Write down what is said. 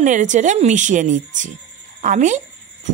নেড়েচেড়ে মিশিয়ে নিচ্ছি। আমি।